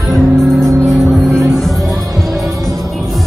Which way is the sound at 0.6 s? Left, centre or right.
Right.